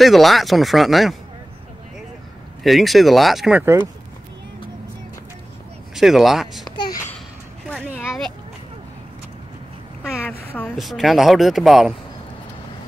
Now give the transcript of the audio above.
See the lights on the front now. Yeah, you can see the lights. Come here, Crew. See the lights. Let me have it. I have a phone. Just kind of hold it at the bottom.